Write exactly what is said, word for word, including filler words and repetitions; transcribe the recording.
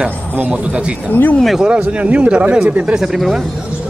Como mototaxista. Ni un mejoral, señor, ni un caramelo. ¿Esta empresa en primer lugar?